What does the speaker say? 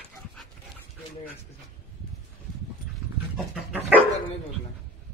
नहीं।